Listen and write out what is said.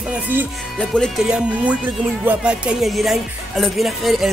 Así, la cual estaría muy pero que muy guapa que añadieran a lo que viene a ser el